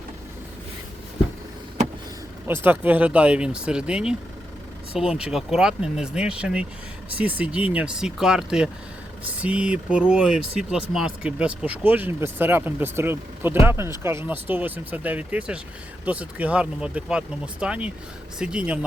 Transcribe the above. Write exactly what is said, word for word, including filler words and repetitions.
Ось так виглядає він всередині. Салончик акуратний, не знищений. Всі сидіння, всі карти, всі пороги, всі пластмаски без пошкоджень, без царапин, без подряпин. Я ж кажу, на сто вісімдесят дев'ять тисяч, в досить таки гарному, адекватному стані. Сидіння в